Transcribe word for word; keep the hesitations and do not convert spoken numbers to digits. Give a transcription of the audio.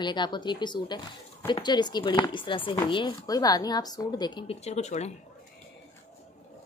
मिलेगा आपको, three piece suit है। पिक्चर इसकी बड़ी इस तरह से हुई है, कोई बात नहीं, आप सूट देखें, पिक्चर को छोड़ें।